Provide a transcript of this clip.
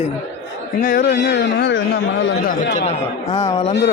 ఇంకా ఎవరు ఇంకా ఉన్నారు కదా, ఇంకా మన వాళ్ళంతా, వాళ్ళందరూ.